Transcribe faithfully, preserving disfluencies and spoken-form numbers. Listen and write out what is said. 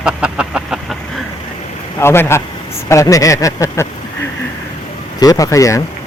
เอาไหมล่ะสาระแหน่ เจ๊ผักขยง